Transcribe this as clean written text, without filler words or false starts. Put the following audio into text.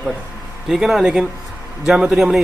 पर, ठीक है ना। लेकिन जामिया हमने।